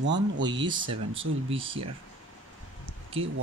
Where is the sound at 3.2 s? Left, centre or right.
Centre.